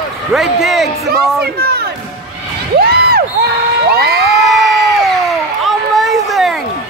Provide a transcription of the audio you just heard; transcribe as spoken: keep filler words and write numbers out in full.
Great dig, Simone! Woo! Oh, amazing!